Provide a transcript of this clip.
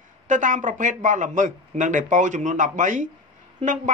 ទៅតាមប្រភេទបទល្មើស និងដេប៉ូចំនួន13 និង